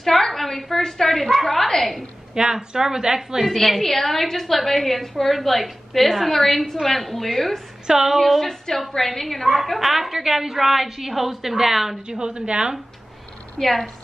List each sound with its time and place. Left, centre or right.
0.0 s a sound: centre
2.3 s a woman's voice: right
3.4 s a woman's voice: centre
7.8 s a woman's voice: centre
8.2 s a woman's voice: centre
9.6 s a woman's voice: centre
12.1 s a woman's voice: right
13.6 s a woman's voice: centre